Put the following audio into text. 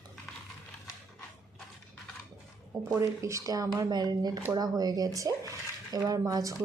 উপরের পিসটা আমার ম্যারিনেট করা হয়ে গেছে। এবার মাছগুলো।